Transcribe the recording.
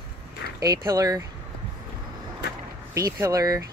A pillar, B pillar.